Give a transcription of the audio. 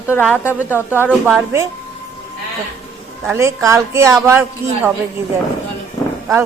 রাত হবে তত আরো বাড়বে। তাহলে কালকে আবার কি হবে কি জানি। কাল।